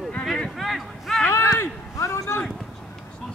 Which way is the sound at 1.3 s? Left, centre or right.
Left.